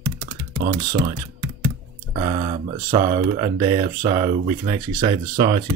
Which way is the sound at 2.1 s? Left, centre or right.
Centre.